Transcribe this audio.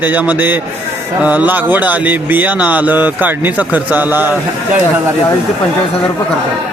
त्याच्यामध्ये लागवड आली, बियाणं आलं, काढणीचा खर्च आला. 40 ते 45 हजार रुपये खर्च आहे.